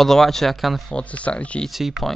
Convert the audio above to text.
Although actually I can afford to sack the G2 point.